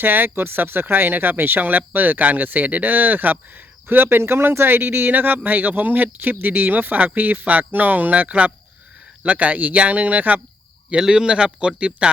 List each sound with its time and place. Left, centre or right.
0.0 s speech: right
10.8 s speech: centre